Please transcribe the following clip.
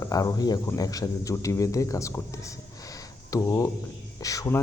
আরোহী এখন একসাথে জুটি বেঁধে কাজ করতেছে। তো সোনা।